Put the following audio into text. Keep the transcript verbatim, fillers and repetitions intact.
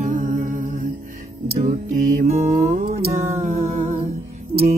দুটি মোনা।